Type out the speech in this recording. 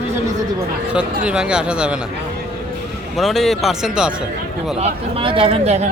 নিচে দিব না। 36 ভাঙে আসা যাবে না। মোটামুটি পার্সেন্ট তো আছে, কি বলো? মানে দেখেন দেখেন।